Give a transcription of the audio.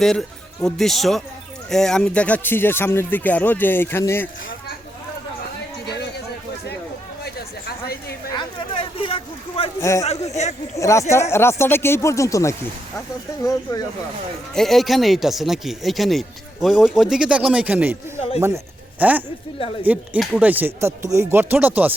উদ্দেশ্য আমি দেখাচ্ছি যে সামনের দিকে আরও যে এখানে রাস্তাটা কি এই পর্যন্ত নাকি? এইখানে ইট আছে নাকি? এইখানে ইট, ওইদিকে দেখলাম এইখানে ইট, মানে হ্যাঁ ইট উঠাইছে, তা এই গর্তটা তো আছে।